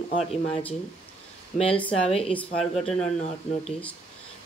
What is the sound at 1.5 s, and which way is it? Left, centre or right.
Speech, centre.